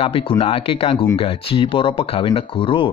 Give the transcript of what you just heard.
Kapigunakake kanggo nggaji para pegawe negara.